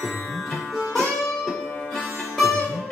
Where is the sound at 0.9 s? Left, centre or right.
Centre.